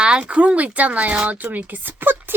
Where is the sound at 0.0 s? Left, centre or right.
Right.